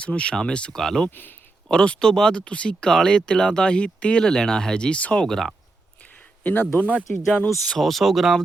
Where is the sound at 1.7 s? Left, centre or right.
Left.